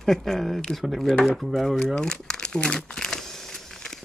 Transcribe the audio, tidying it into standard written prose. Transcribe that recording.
This one didn't really open very well. Ooh.